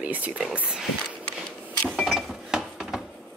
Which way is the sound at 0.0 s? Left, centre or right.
Right.